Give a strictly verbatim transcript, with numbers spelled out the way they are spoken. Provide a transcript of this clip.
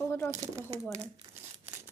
Трохи поговоримо.